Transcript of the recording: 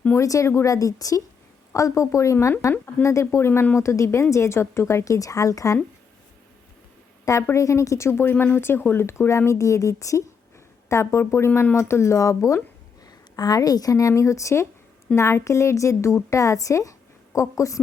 মরিচের গুঁড়া দিচ্ছি অল্প পরিমাণ, আপনাদের পরিমাণ মতো দিবেন, যে যতটুকু আর কি ঝাল খান। তারপরে এখানে কিছু পরিমাণ হচ্ছে হলুদ গুঁড়া আমি দিয়ে দিচ্ছি। তারপর পরিমাণ মতো লবণ। আর এখানে আমি হচ্ছে নারকেলের যে দুধটা আছে, ককোস।